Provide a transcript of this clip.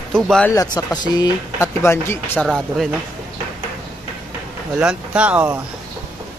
Tubal at saka si Ate Banji, sarado rin, no? Walang tao.